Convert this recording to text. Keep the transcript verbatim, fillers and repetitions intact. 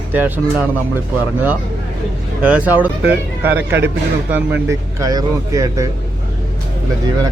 സ്റ്റേഷനിലാണ് നമ്മളിപ്പോൾ ഇറങ്ങുക. ഏകദേശം അവിടെ കരക്കടുപ്പിച്ച് നിർത്താൻ വേണ്ടി കയറുമൊക്കെ ആയിട്ട് ഉള്ള ജീവന.